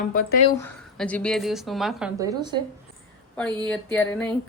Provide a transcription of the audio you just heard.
પતાવ્યું. હજી 2 દિવસનું માખણ ભર્યું છે, પણ એ અત્યારે નહીં.